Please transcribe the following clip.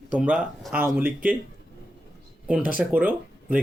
তোমরা আওয়ামী লীগকে কোণঠাসা করেও।